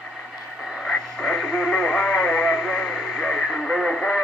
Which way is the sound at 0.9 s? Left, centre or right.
Centre.